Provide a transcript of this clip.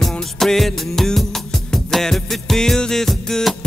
Wanna spread the news that if it feels it's good.